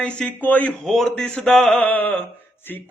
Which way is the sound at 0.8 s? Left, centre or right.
Centre.